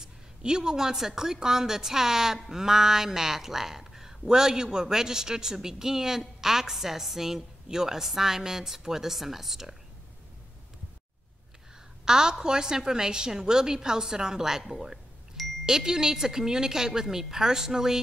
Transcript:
You will want to click on the tab MyMathLab, where you will register to begin accessing your assignments for the semester. All course information will be posted on Blackboard. If you need to communicate with me personally,